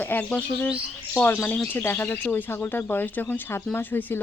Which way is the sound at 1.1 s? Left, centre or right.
Left.